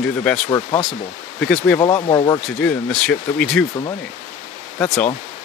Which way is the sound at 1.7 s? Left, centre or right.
Centre.